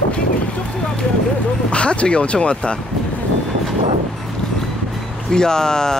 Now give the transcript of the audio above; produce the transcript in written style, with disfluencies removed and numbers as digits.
아, 저기 엄청 많다. 이야.